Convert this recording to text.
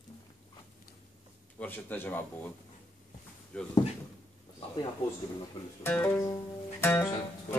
ورشة نجم عبود جوز. أعطيها pause قبل ما تبلش. عشان تكون.